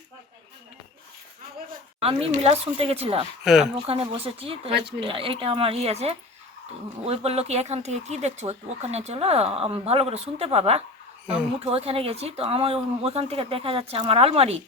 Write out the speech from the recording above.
আমি মিলাদ শুনতে গেছিলাম, আমি ওখানে বসেছি, তো এইটা আমার ইয়ে আছে। তো ওই বললো কি এখান থেকে কি দেখছো, একটু ওখানে চলো, ভালো করে শুনতে পাবা। তো আমি উঠে ওইখানে গেছি, তো আমার ওখান থেকে দেখা যাচ্ছে আমার আলমারি।